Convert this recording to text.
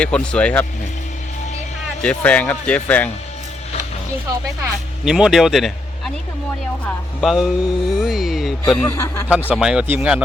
คนสวยครับนี่ เจ๊แฟงครับเจ๊แฟง กินเขาไปค่ะ นี่โมเดลเตเนี่ย อันนี้คือโมเดลค่ะ เบ้ยเป็นท่านสมัยกว่าทีมงาน.